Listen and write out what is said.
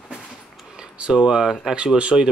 So actually we'll show you the